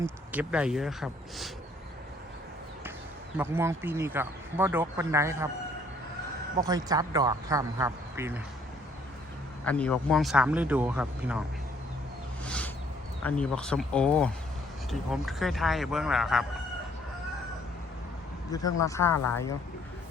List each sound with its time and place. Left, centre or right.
0.0 s speech: centre
3.3 s speech: centre
6.6 s speech: centre
9.6 s speech: centre
12.5 s a sound: centre
13.2 s speech: centre
18.5 s speech: centre
19.1 s speech: left